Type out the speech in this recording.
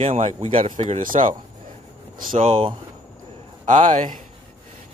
Again, like, we got to figure this out. So I